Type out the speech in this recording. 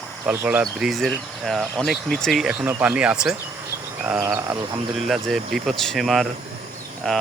পালপাড়া ব্রিজের অনেক নিচেই এখনও পানি আছে। আলহামদুলিল্লাহ যে বিপদসীমার।